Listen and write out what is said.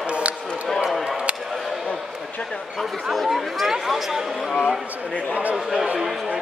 Check out Toby Soul. And if you know Toby,